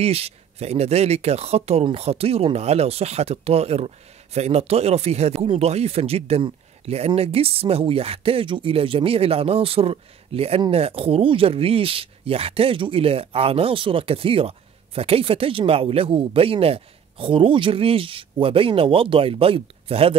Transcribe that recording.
فإن ذلك خطر خطير على صحة الطائر، فإن الطائر في هذا يكون ضعيفا جدا، لأن جسمه يحتاج إلى جميع العناصر، لأن خروج الريش يحتاج إلى عناصر كثيرة، فكيف تجمع له بين خروج الريش وبين وضع البيض؟ فهذا.